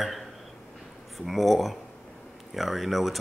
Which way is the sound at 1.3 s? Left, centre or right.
Centre.